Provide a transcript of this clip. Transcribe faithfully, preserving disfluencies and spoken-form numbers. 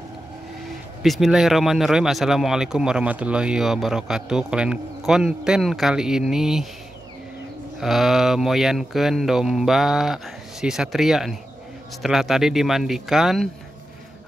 Bismillahirrahmanirrahim. Assalamualaikum warahmatullahi wabarakatuh. Konten kali ini eh, moyankeun domba si Satria nih. Setelah tadi dimandikan.